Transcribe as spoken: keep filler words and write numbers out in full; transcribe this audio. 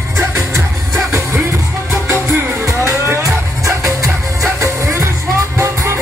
Çak çak çak. Düşman patlatır. Çak çak çak çak. Düşman patlatır.